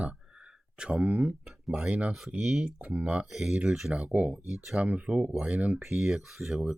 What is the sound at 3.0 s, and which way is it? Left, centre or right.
Speech, right.